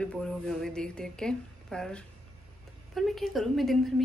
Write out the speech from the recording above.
Bore हो गए होंगे देख देख के, पर मैं क्या करूँ, मैं दिन भर में।